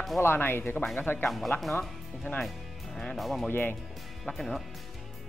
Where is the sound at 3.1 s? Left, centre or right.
Centre.